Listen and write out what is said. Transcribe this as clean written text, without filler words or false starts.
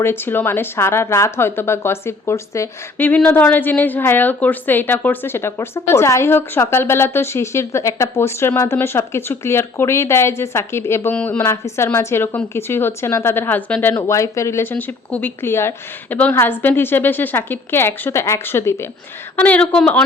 করেছিল, মানে সারা রাত হয়তো বা গসিপ করছে, বিভিন্ন ধরনের জিনিস ভাইরাল করছে, এটা করছে সেটা করছে। তো যাই হোক, সকালবেলা তো শিশির একটা পোস্টের মাধ্যমে সবকিছু ক্লিয়ার করেই দেয় যে সাকিব এবং নাফিসার মাঝে এরকম কিছুই হচ্ছে না, তাদের হাজব্যান্ড অ্যান্ড ওয়াইফের রিলেশনশিপ খুবই ক্লিয়ার এবং হাজব্যান্ড হিসেবে সে সাকিবকে 100-তে 100 দিবে, মানে এরকম।